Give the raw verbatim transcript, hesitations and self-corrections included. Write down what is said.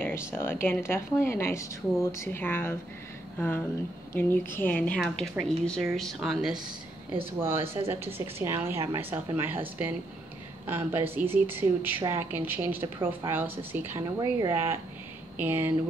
So again, it's definitely a nice tool to have, um, and you can have different users on this as well. It says up to sixteen. I only have myself and my husband, um, but it's easy to track and change the profiles to see kind of where you're at and